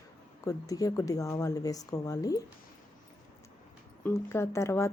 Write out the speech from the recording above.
కొద్దిగా కొద్దిగా ఆవాలు వేసుకోవాలి. ఇంకా తర్వాత.